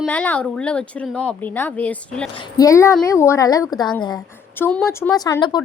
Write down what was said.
மேலே அவர் உள்ளே வச்சுருந்தோம் அப்படின்னா வேஸ்ட். இல்லை, எல்லாமே ஓரளவுக்கு தாங்க. சும்மா சும்மா சண்டை போட்டு.